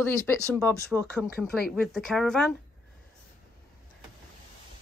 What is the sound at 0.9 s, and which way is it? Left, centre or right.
Speech, centre.